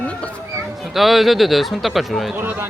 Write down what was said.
손 닦아줘야지.